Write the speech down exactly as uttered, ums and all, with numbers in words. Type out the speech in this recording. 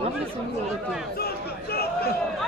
Znam da se mi ovde.